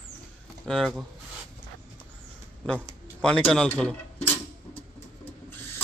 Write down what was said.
দেখো, নাও, পানি का नल खोलो।